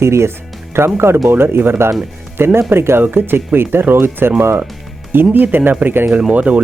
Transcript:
Series Trump card bowler இவர்தான். தென்னாப்பிரிக்காவுக்கு check வைத்த ரோஹித் சர்மா. இந்திய தென்னாப்பிரிக்க அணிகள் மோத.